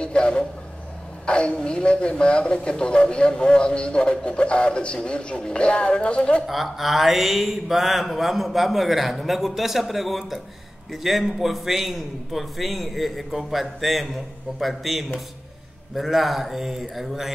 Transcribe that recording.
Hay miles de madres que todavía no han ido a recibir su dinero. Claro, nosotros... Ahí vamos al grano. Me gustó esa pregunta. Guillermo, por fin compartimos, ¿verdad? Algunas